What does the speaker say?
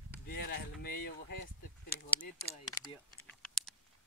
Vieras el medio este frijolito, ay Dios.